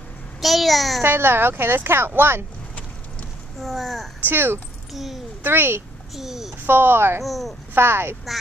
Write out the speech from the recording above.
Taylor. Taylor. Okay, let's count. 1, 4, 2, 3, 3, 4, 5.